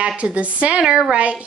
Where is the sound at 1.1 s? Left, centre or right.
Right.